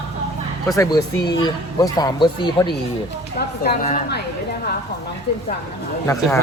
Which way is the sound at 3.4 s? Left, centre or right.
Left.